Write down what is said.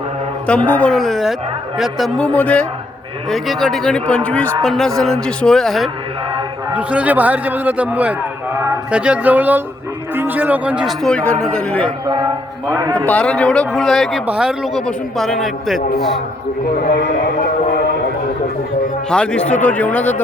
तंबू बनवलेले आहेत. या तंबूमध्ये एकेका ठिकाणी 25-50 जणांची सोय आहे. दुसरं जे बाहेरच्या बाजूला तंबू आहेत त्याच्यात जवळजवळ 300 लोकांची सोय करण्यात आलेली आहे. तर पारण एवढं फुल आहे की बाहेर लोक बसून पारण ऐकतायत. हा दिसतो तो जेवणाचा.